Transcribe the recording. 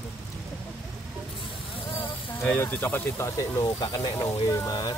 Ayo dicokot sitok sik no, gak kenek no, Mas.